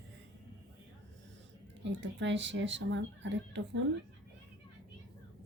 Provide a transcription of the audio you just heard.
এই তো প্রায় শেষ আমার আরেকটা ফুল।